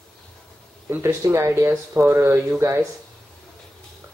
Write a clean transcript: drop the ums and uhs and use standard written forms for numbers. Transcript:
Interesting ideas for you guys.